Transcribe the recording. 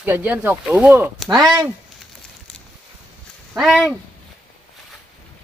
Gajian sok eueuh. Neng. Neng.